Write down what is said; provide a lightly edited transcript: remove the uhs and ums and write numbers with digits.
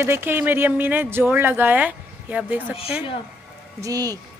देखिए, ये मेरी अम्मी ने जोड़ लगाया है, ये आप देख सकते हैं जी।